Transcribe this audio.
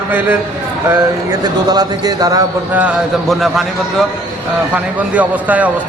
মাইলের ইয়েতে দোতলা থেকে তারা বন্যা পানিবন্দী অবস্থায়।